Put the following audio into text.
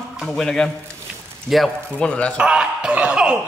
I'm going to win again. Yeah, we won the last one. Yeah.